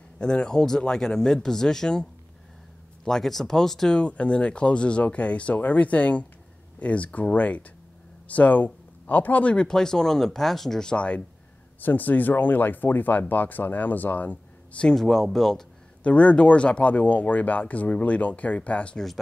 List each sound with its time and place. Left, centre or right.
0.2 s speech: centre
3.1 s speech: centre
4.0 s speech: left
9.7 s speech: centre
11.8 s speech: left
15.0 s speech: centre
16.0 s speech: left